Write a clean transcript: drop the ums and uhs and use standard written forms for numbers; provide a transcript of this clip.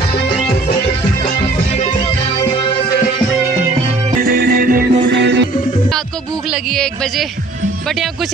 रात को भूख लगी है 1 बजे, बट यहाँ कुछ।